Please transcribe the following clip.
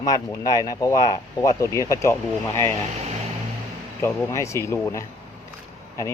มารถหมุนได้นะ เพราะว่าตัวนี้เขาเจาะรูมาให้นะ เจาะรูมาให้สี่รูนะ อันนี้